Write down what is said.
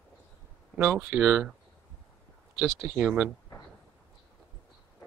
No fear. Just a human.